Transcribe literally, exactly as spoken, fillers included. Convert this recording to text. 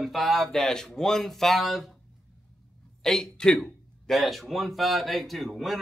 Five dash one five eight two dash one five eight two. The winner.